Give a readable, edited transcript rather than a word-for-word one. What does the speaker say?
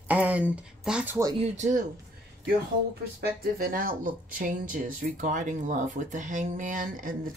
And that's what you do. Your whole perspective and outlook changes regarding love with the Hangman and the